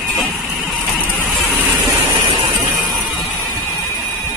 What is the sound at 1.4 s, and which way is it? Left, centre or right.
Vehicle, right.